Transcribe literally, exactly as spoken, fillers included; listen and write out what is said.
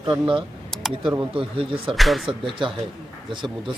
डॉक्टरांना मी तर म्हणतो, हे जे सरकार सध्याचे आहे, जसे मुदत.